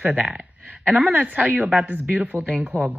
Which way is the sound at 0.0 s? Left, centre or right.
Right.